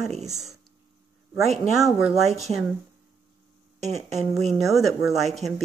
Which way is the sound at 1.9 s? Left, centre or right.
Centre.